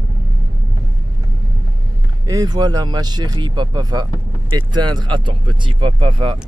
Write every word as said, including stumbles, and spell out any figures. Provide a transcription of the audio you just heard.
Et voilà ma chérie, papa va éteindre. Attends, petit papa va.